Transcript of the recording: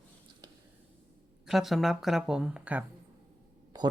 ครับสำหรับครับผมครับ